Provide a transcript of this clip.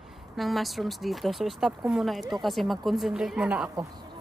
Ng mushrooms dito. So, stop ko muna ito kasi mag-concentrate muna ako.